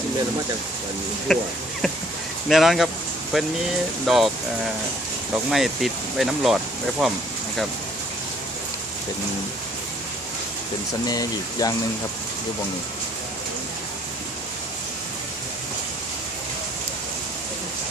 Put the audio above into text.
แม่นมาจากอันทั่ว แน่นอนครับ เพิ่นมีดอกไม้ติดไว้นำหลอดไว้พร้อมนะครับ เป็นเสน่ห์อีกอย่างหนึ่งครับ อยู่หม่องนี้